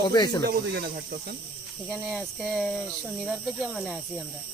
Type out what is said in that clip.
কবে আইছেন? এখানে থাকতেছেন? এখানে আজকে শনিবার থেকে মানে আছি আমরা।